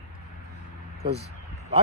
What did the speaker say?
Because I